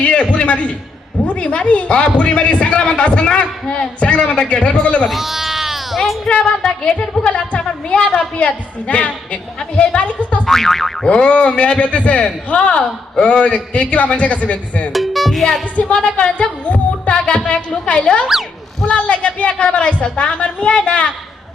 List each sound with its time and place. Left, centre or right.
0.4 s a man's voice: left
5.0 s speech: centre
6.2 s a man's voice: left
7.3 s a man's voice: left
10.4 s boing: centre
11.1 s a man's voice: left
14.9 s speech: centre
15.7 s a man's voice: left
18.3 s a sound: centre
18.9 s a man's voice: left